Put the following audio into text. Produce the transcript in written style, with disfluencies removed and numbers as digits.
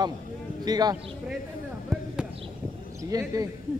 Vamos, siga. Siguiente.